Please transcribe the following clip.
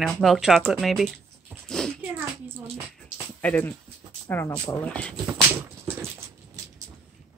No, milk chocolate maybe. You can have these ones. I don't know Polish.